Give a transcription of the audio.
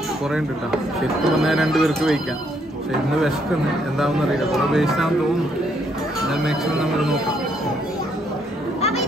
കുറേ ഉണ്ട് കേട്ടോ. ശരിക്കും പറഞ്ഞാൽ രണ്ടുപേർക്ക് കഴിക്കാം. പക്ഷെ ഇന്ന് വിശക്കുന്നു, എന്താണെന്ന് അറിയില്ല. കുറേ വേസ്റ്റാണെന്ന് തോന്നുന്നു. എന്നാൽ മാക്സിമം നമ്മൾ നോക്കാം.